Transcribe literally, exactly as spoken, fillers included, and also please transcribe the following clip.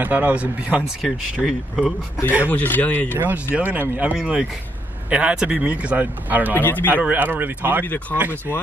I thought I was in Beyond Scared Straight, bro. Everyone's just yelling at you. They're all just yelling at me. I mean, like, it had to be me because I, I don't know. I don't, I don't, I don't really talk. You be the calmest one.